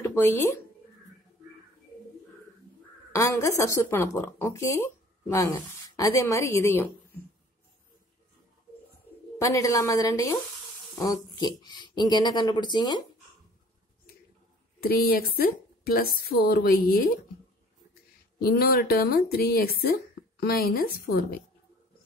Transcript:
போய் அங்கே சப்ஸ்டியூட் பண்ண போகிறோம். ஓகே, வாங்க, அதே மாதிரி இதையும் பண்ணிடலாமா? அது ரெண்டையும். ஓகே, இங்கே என்ன கண்டுபிடிச்சிங்க? 3x plus 4y, இன்னொரு term 3x minus 4y.